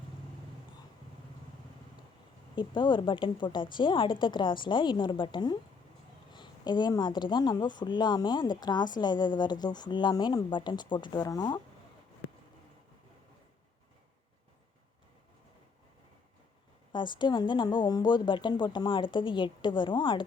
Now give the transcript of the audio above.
இப்போ ஒரு பட்டன் போட்டாச்சு. அடுத்த கிராஸில் இன்னொரு பட்டன். இதே மாதிரி தான் நம்ம ஃபுல்லாமே அந்த கிராஸில் எது எது வருதோ ஃபுல்லாமே நம்ம பட்டன்ஸ் போட்டுட்டு வரணும். ஃபஸ்ட்டு வந்து நம்ம 9 பட்டன் போட்டோமா, அடுத்தது 8 வரும்.